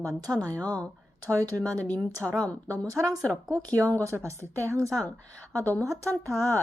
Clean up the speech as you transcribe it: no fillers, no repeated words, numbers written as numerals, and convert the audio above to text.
많잖아요. 저희 둘만의 밈처럼 너무 사랑스럽고 귀여운 것을 봤을 때 항상 아, 너무 하찮다.